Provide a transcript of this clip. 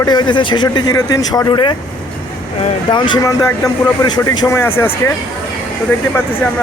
হইতেছে 6603 শর্ট উড়ে ডাউন সীমান্ত একদম পুরোপুরি সঠিক সময় আছে আজকে। তো দেখতে পাচ্ছি আমরা।